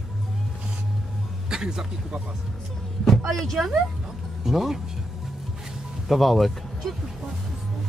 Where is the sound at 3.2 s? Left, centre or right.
Centre.